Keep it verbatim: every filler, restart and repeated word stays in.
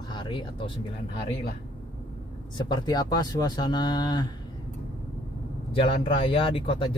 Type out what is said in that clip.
Hari atau sembilan hari lah. Seperti apa suasana jalan raya di kota.